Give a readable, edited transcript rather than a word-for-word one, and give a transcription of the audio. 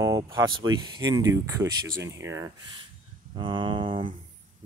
Possibly Hindu Kush is in here.